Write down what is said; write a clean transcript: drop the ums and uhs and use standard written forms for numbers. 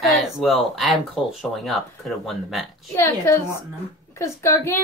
Well, Adam Cole showing up could have won the match. Yeah, because Gargano.